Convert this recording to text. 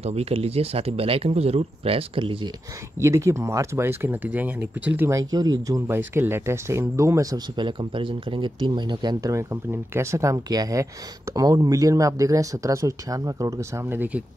तो अभी कर लीजिए, साथ ही बेल आइकन को जरूर प्रेस कर लीजिए। ये देखिए मार्च 22 के नतीजे हैं, यानी पिछली तिमाही के, और ये जून 22 के लेटेस्ट है। इन दो में सबसे पहले कंपैरिजन करेंगे, 3 महीनों के अंतर में कंपनी ने कैसा काम किया है। तो अमाउंट मिलियन में आप देख रहे हैं 1798 करोड़ के सामने देखिए।